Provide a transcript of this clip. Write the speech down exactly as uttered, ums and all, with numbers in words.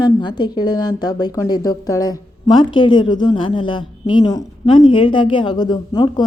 ನಾನು ಮಾತೇ ಕೇಳಲ್ಲ ಅಂತ ಬೈಕೊಂಡು ಎದ್ದೋಗ್ತಾಳೆ. ಮಾತು ಕೇಳಿರೋದು ನಾನಲ್ಲ, ನೀನು. ನಾನು ಹೇಳ್ದಾಗೆ ಆಗೋದು ನೋಡ್ಕೊ.